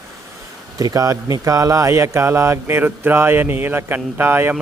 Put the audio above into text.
త్రికాగ్నికాలాయ కాలాగ్నిరుద్రాయ నీలకంఠాయ.